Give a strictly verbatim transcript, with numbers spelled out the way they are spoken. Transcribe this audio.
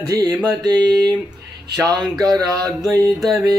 ಧೀಮತೆ ಶಾಂಕರಾದ್ವೈತವೇ.